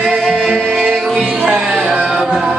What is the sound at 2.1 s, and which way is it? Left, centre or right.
Music, centre.